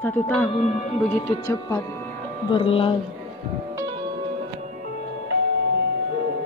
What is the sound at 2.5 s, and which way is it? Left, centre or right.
Speech, left.